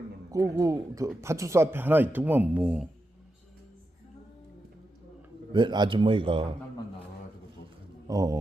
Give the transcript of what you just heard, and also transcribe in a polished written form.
그 파출소 앞에 하나 있더만 뭐. 왜 아주머니가. 날만 나와가지고. 어.